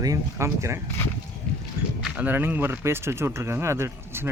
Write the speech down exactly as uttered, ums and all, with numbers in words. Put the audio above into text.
அதையும் காமிக்கிறேன். அந்த running border paste வச்சு விட்ருக்காங்க. அது சின்ன.